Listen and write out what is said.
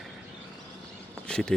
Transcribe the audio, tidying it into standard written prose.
শীতে।